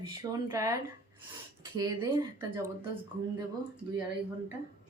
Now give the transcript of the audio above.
ভীষণ টায়ার্ড, খেয়ে দে একটা জবরদস্ত ঘুম দেবো 2-2.5 ঘন্টা।